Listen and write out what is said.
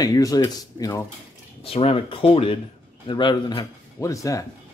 Usually it's, you know, ceramic coated, rather than have, what is that?